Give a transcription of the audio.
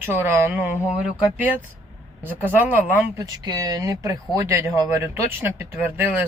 Вчора, ну, говорю, капець. Заказала лампочки, не приходять, говорю, точно підтвердили.